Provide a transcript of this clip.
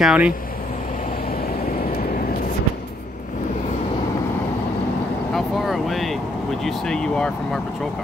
County. How far away would you say you are from our patrol car?